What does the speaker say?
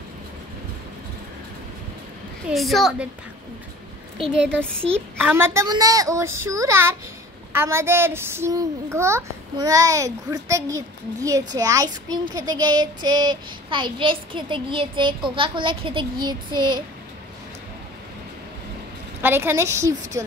এই যে আমাদের ঠাকুর, এই যে তো শিব। আমার তো মনে হয় অসুর আর আমাদের সিংহ মনে হয় ঘুরতে গিয়েছে, আইসক্রিম খেতে গিয়েছে, ফ্রাইড রাইস খেতে গিয়েছে, কোকা কোলা খেতে গিয়েছে। আর এখানে শিব চলে।